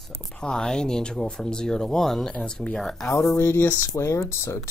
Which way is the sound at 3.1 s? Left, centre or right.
Left.